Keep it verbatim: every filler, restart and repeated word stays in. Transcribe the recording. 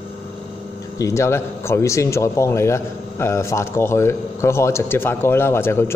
然之後咧，佢先再幫你咧誒、發過去，佢可以直接發過去啦，或者佢。